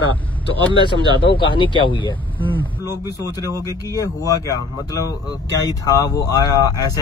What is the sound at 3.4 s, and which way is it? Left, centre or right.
Speech, right.